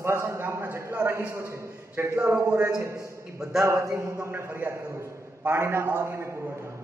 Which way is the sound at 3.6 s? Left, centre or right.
Right.